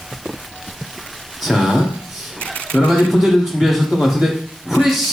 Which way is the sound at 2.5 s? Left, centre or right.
Left.